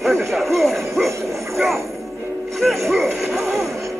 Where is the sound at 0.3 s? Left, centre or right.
Centre.